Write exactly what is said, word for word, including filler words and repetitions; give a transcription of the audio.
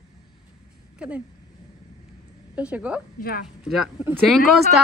Cadê? Já chegou? Já. Já. Sem encostar.